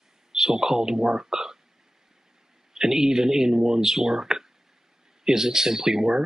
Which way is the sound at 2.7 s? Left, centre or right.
Centre.